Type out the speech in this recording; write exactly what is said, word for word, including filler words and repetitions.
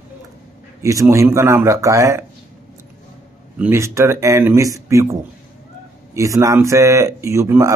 इस मुहिम का नाम रखा है mister and miss Piku. इस नाम से यूपी में।